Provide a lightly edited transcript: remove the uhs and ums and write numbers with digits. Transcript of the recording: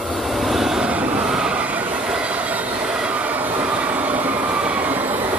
(no speech)